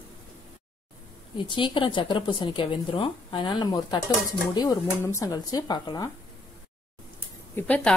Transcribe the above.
இது சீக்கிரம் சக்கரை பூசணிக்காய் வெந்துடும். அதனால நம்ம ஒரு தட்டை வச்சு மூடி ஒரு 3 நிமிஷம் கழிச்சு பார்க்கலாம். இப்போ.